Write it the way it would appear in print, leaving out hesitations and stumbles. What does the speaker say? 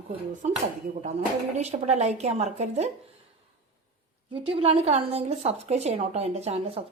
ഒരു ദിവസം സദ്യക്ക് കൂട്ടാം. നമുക്ക് വീഡിയോ ഇഷ്ടപ്പെട്ടാൽ ലൈക്ക് ചെയ്യാൻ മറക്കരുത്. യൂട്യൂബിലാണ് കാണുന്നതെങ്കിൽ സബ്സ്ക്രൈബ് ചെയ്യണം കേട്ടോ. എന്റെ ചാനൽ.